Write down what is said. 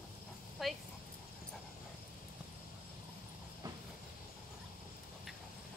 Place.